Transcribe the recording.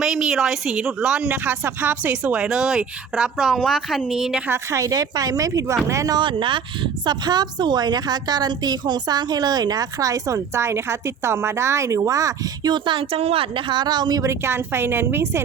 ไม่มีรอยสีหลุดล่อนนะคะ สภาพสวยๆเลย รับรองว่าคันนี้นะคะ ใครได้ไปไม่ผิดหวังแน่นอนนะ สภาพสวยนะคะ การันตีโครงสร้างให้เลยนะ ใครสนใจนะคะ ติดต่อมาได้หรือว่าอยู่ต่างจังหวัดนะคะ เรามีบริการไฟแนนซ์วิ่งเซ็น